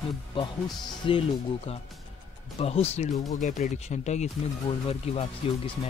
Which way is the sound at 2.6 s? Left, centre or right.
Left.